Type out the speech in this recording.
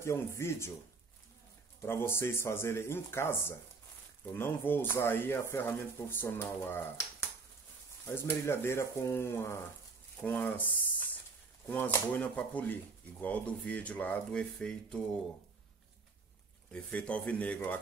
Aqui é um vídeo para vocês fazerem em casa. Eu não vou usar aí a ferramenta profissional, a esmerilhadeira com as boinas para polir, igual do vídeo lá do efeito alvinegro lá.